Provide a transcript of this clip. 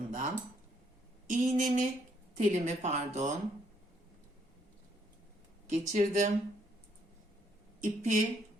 İğnemi, telimi pardon, geçirdim. İpi.